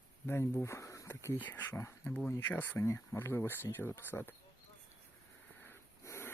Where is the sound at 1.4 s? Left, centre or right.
Left.